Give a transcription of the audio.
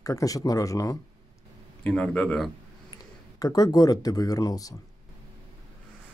Как насчет мороженого? Иногда да. В какой город ты бы вернулся?